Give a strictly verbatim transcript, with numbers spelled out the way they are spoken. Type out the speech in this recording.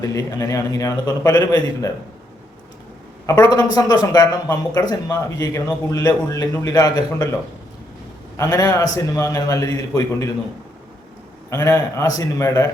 കണ്ടില്ലേ, അങ്ങനെയാണ് ഇങ്ങനെയാണെന്നൊക്കെ പറഞ്ഞ് പലരും എഴുതിയിട്ടുണ്ടായിരുന്നു. അപ്പോഴൊക്കെ നമുക്ക് സന്തോഷം, കാരണം മമ്മൂക്കയുടെ സിനിമ വിജയിക്കണം നമുക്ക് ഉള്ളിലെ ഉള്ളിന്റെ ഉള്ളിലെ ആഗ്രഹമുണ്ടല്ലോ. അങ്ങനെ ആ സിനിമ അങ്ങനെ നല്ല രീതിയിൽ പോയിക്കൊണ്ടിരുന്നു. അങ്ങനെ ആ സിനിമയുടെ.